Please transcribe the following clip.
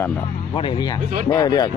นั่นน่ะ บ่ได้เรียก บ่ได้เรียก